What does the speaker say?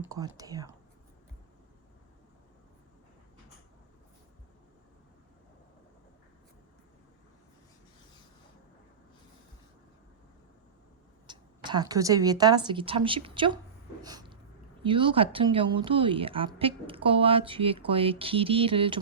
것 같아요. 자, 교재 위에 따라쓰기 참 쉽죠? U 같은 경우도 이 앞에 거와 뒤에 거의 길이를 좀